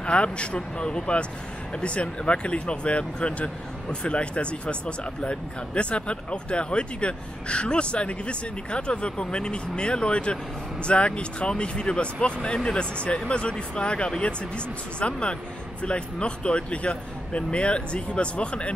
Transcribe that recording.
Abendstunden Europas ein bisschen wackelig noch werden könnte und vielleicht da sich was daraus ableiten kann. Deshalb hat auch der heutige Schluss eine gewisse Indikatorwirkung, wenn nämlich mehr Leute sagen, ich traue mich wieder übers Wochenende, das ist ja immer so die Frage, aber jetzt in diesem Zusammenhang vielleicht noch deutlicher, wenn mehr sich übers Wochenende